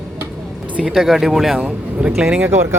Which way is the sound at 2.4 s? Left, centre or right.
Right.